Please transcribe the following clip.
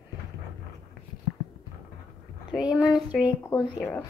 3 minus 3 equals 0.